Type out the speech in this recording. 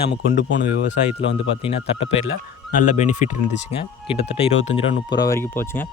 நம்ம கொண்டு போன விவசாயத்தில் வந்து பார்த்திங்கன்னா தட்டைப்பயிரில் நல்ல பெனிஃபிட் இருந்துச்சுங்க. கிட்டத்தட்ட 25 ரூபா 30 ரூபா வரைக்கும் போச்சுங்க.